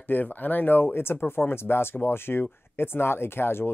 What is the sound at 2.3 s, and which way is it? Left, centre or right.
Speech, left.